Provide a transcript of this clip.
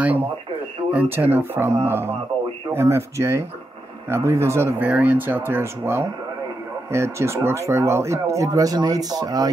antenna from MFJ. And I believe there's other variants out there as well. It just works very well. It resonates.